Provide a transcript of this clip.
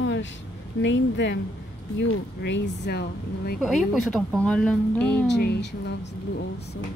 Gosh. Name them. You, Razel. You like blue? Ay, po isa tong pangalan da. AJ, she loves blue also.